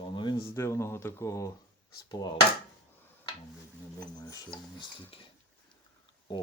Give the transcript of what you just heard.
Ну, він з дивного такого сплаву. Мабуть, не думаю, що він настільки.